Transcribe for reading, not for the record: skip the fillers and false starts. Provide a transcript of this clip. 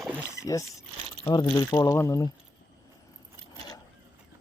Yes yes, പറഞ്ഞില്ല ഒരു പോള വന്നെന്ന്.